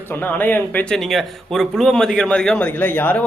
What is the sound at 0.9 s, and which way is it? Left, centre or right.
A man's voice, centre.